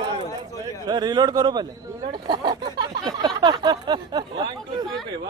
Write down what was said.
Sir, reload करो पहले। 1 2 3 पे।